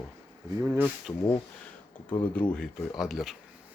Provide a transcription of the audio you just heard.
рівня, тому купили другий, той Адлер.